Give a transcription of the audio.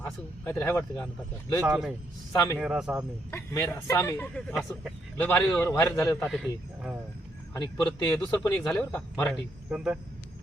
असं काहीतरी आहे वाटतं गाणं तात्या लय. सामे. सामे. मेरा सामे. मेरा सामे असं लय भारी व्हायरल झालं तात्या ते. हा. आणि परत ते दुसरं पण एक झाले बरं का मराठी. कोणतं?